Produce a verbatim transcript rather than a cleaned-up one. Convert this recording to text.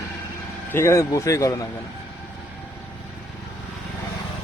ঠিক আছে, বসেই করো না কেন।